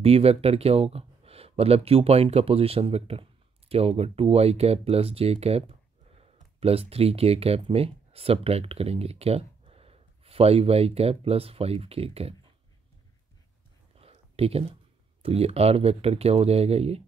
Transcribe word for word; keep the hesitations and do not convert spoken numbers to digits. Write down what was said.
B vector क्या होगा, मतलब क्यू पॉइंट का पोजीशन वेक्टर क्या होगा, two i cap plus j cap plus three k cap में सब्ट्रैक्ट करेंगे क्या, five i cap plus five k cap, ठीक है ना। तो ये आर वेक्टर क्या हो जाएगा, ये।